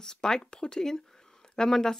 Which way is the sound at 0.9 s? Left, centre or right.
Centre.